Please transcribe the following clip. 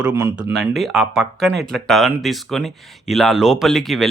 ఉంటుందండి. ఆ పక్కనే ఇట్లా టర్న్ తీసుకొని ఇలా లోపలికి.